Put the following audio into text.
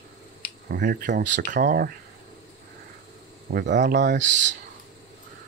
And here comes a car with allies.